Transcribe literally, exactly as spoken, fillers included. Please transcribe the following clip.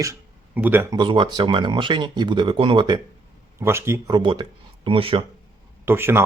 Буде базуватися в мене в машині і буде виконувати важкі роботи, тому що товщина.